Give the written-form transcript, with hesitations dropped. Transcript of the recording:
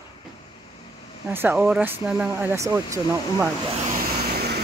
Nasa oras na ng alas 8 ng umaga.